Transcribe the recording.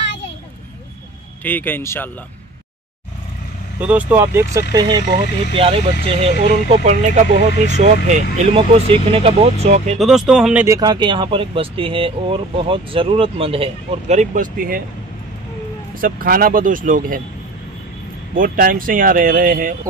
ठीक है इंशाल्लाह। तो दोस्तों आप देख सकते हैं बहुत ही प्यारे बच्चे हैं और उनको पढ़ने का बहुत ही शौक़ है, इल्म को सीखने का बहुत शौक़ है। तो दोस्तों हमने देखा कि यहाँ पर एक बस्ती है और बहुत ज़रूरतमंद है और गरीब बस्ती है, सब खाना बदोश लोग हैं, बहुत टाइम से यहाँ रह रहे हैं।